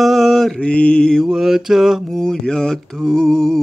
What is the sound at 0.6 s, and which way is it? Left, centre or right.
Mantra, left.